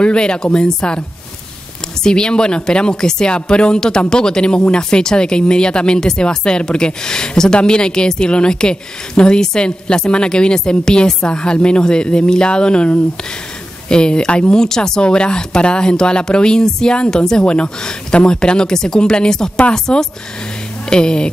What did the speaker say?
Volver a comenzar. Si bien, bueno, esperamos que sea pronto, tampoco tenemos una fecha de que inmediatamente se va a hacer, porque eso también hay que decirlo, no es que nos dicen la semana que viene se empieza, al menos de mi lado, no, hay muchas obras paradas en toda la provincia, entonces, bueno, estamos esperando que se cumplan esos pasos.